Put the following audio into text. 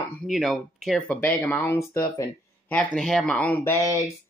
You know, care for bagging my own stuff and having to have my own bags.